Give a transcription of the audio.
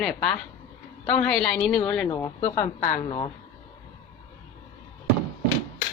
หน่อยปะ ต้องไฮไลท์นิดนึงแล้วแหละเนาะเพื่อความปังเนาะ